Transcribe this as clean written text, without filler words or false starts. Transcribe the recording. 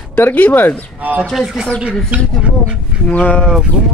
Turkey bird. अच्छा, इसके साथ जो दूसरी थी वो गुम।